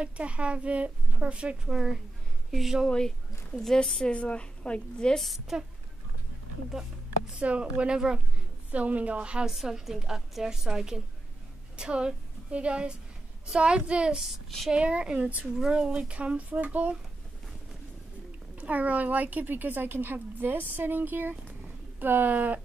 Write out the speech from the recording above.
Like to have it perfect where usually this is like this. So whenever I'm filming, I'll have something up there so I can tell you guys. So I have this chair and it's really comfortable. I really like it because I can have this sitting here, but